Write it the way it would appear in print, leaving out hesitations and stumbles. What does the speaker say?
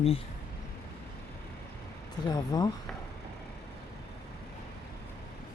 Trawa.